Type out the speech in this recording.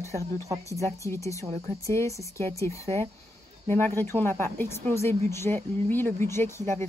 De faire deux, trois petites activités sur le côté, c'est ce qui a été fait. Mais malgré tout, on n'a pas explosé le budget. Lui, le budget qu'il avait